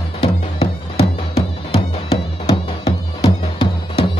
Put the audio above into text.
(no speech)